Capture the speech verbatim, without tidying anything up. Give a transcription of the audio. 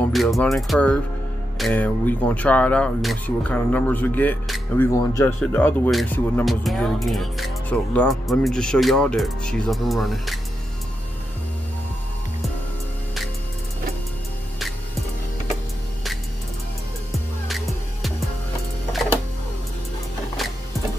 Gonna be a learning curve, and we're gonna try it out, and we're gonna see what kind of numbers we get, and we're gonna adjust it the other way and see what numbers we get again. So now let me just show y'all that she's up and running.